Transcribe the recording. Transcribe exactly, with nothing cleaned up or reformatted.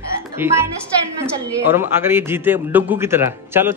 Minus ten में चल रही है। और अगर ये जीते डुग्गू की तरह। चलो।